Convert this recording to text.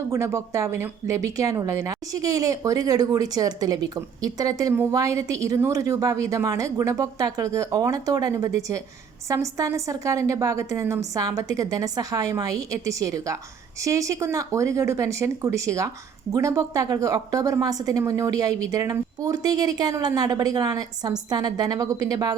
ഗുണഭോക്താവിനും ലഭിക്കാനുള്ളതിനാൽ കുടിശ്ശികയിലെ ഒരു ഗഡു കൂടി ചേർത്ത് ലഭിക്കും. ഇത്തരത്തിൽ 3200 രൂപ വീതമാണ് ഗുണഭോക്താക്കൾക്ക് ഓണത്തോടനുബന്ധിച്ച് സംസ്ഥാന സർക്കാരിന്റെ ഭാഗത്തു നിന്നും സാമ്പത്തിക ധനസഹായമായി എത്തിച്ചേരുക. ശേഷിക്കുന്ന ഒരു ഗഡു പെൻഷൻ കുടിശ്ശിക ഗുണഭോക്താക്കൾക്ക് ഒക്ടോബർ മാസത്തിന് മുന്നോടിയായി വിതരണം പൂർത്തീകരിക്കാനുള്ള നടപടികളാണ് സംസ്ഥാന ധനവകുപ്പിന്റെ ഭാഗത്ത്.